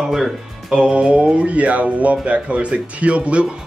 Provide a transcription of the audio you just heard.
Color. Oh yeah, I love that color. It's like teal blue.